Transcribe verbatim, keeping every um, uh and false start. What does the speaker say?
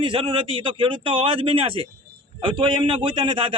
જરૂર હતી, એ તો ખેડૂતનો અવાજ બન્યા છે. હવે તો એમને ગોતા નથી થતા.